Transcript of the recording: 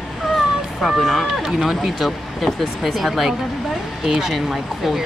Probably not. You know, it'd be dope if this place had like Asian, like cold